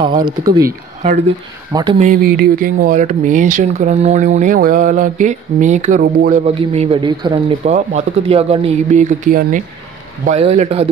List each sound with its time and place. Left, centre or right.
0.0 s speech: centre
1.7 s speech: centre
2.0 s speech: right